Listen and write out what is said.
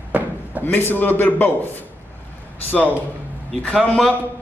Mix a little bit of both. So you come up.